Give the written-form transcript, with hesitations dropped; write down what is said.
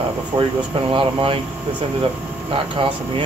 Before you go spend a lot of money. This ended up not costing me